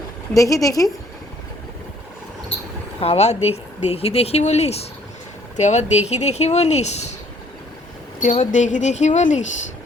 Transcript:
দেখি দেখি, আবার দেখি দেখি বলিস তুই, আবার দেখি দেখি বলিস তুই, আবার দেখি দেখি বলিস।